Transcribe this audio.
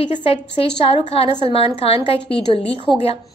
के सेट से शाहरुख खान और सलमान खान का एक वीडियो लीक हो गया।